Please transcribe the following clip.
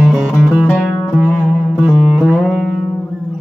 (no speech)